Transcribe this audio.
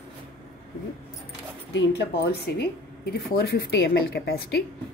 ఇది దీంట్లో బౌల్స్ ఇవి. ఇది 450 ml capacity.